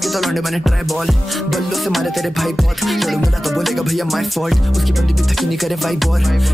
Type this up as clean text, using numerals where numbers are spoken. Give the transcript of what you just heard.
तो लौंडे मैंने ट्राई बॉल, बल्लों से मारे तेरे भाई बहुत। लड़ू मिला तो बोलेगा भैया my fault, उसकी बंदी भी थकी नहीं करे वाइब और।